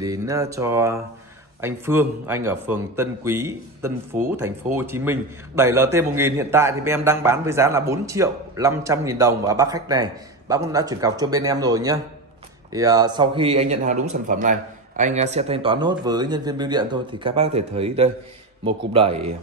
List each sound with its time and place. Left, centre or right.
0.0 s a man's voice: centre